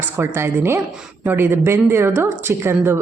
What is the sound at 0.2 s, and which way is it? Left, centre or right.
A woman's voice, right.